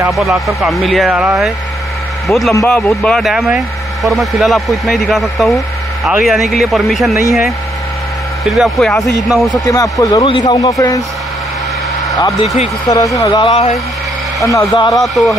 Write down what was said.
यहाँ पर लाकर काम में लिया जा रहा है। बहुत लंबा, बहुत बड़ा डैम है, पर मैं फ़िलहाल आपको इतना ही दिखा सकता हूँ। आगे जाने के लिए परमिशन नहीं है, फिर भी आपको यहाँ से जितना हो सके मैं आपको ज़रूर दिखाऊंगा फ्रेंड्स। आप देखिए किस तरह से नज़ारा है, और नज़ारा तो।